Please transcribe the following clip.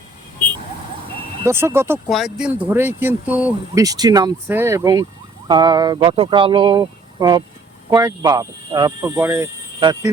দর্শক, গত কয়েকদিন ধরেই কিন্তু বৃষ্টি নামছে এবং গতকালও কয়েকবার গড়ে 3